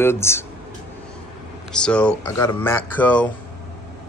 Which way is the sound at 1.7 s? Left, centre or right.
Centre.